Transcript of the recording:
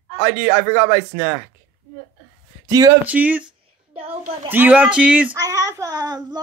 I forgot my snack. Do you have cheese? No, but do you have cheese? I have a.